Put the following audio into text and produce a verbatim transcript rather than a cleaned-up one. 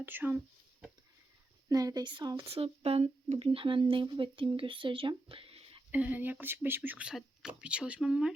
Şu an neredeyse altı. Ben bugün hemen ne yapıp ettiğimi göstereceğim. Ee, yaklaşık beş buçuk saatlik bir çalışmam var.